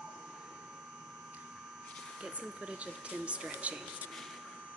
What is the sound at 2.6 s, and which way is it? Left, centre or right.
Speech, right.